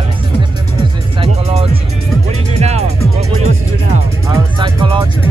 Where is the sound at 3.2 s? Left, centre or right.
Right.